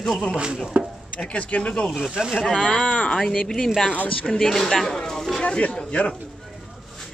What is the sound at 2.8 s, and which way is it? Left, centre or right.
Speech, left.